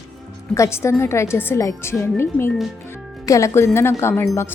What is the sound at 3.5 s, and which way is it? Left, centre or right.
Speech, left.